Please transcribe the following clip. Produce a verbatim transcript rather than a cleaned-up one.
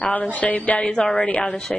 Out of shape. Daddy's already out of shape.